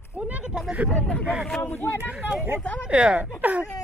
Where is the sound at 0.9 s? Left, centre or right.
Left.